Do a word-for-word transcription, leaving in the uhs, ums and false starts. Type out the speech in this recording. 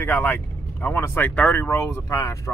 Got like, I wanna say thirty rolls of pine straw.